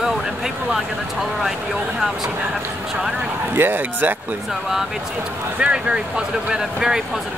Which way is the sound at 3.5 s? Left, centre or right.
Right.